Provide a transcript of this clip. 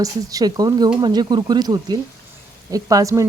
व्यवस्थित शेकवून घेऊ, म्हणजे कुरकुरीत होतील. एक 5 मिनिट.